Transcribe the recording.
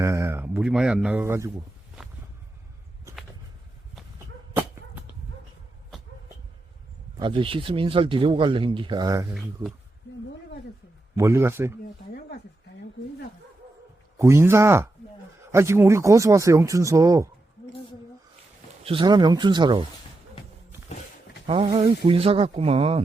물이 많이 안 나가가지고. 아저씨 있으면 인사를 드리고 갈래, 행기. 아이고. 네, 멀리 가셨어요. 멀리 갔어요? 예, 단양 가셨어요. 단양 구인사 갔어요. 구인사? 네. 아, 지금 우리 거기서 왔어, 영춘소. 어디 가세요? 저 사람 영춘사로. 아, 구인사 같구만.